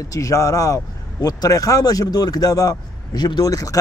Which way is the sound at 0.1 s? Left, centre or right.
Left.